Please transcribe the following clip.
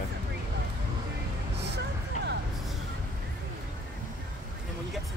And when you get to